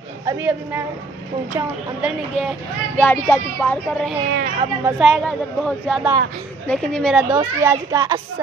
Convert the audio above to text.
अभी अभी मैं पहुंचा हूँ, अंदर नहीं गए, गाड़ी चाचू पार कर रहे हैं। अब मज़ा आएगा इधर बहुत ज़्यादा। लेकिन जी मेरा दोस्त भी आज का।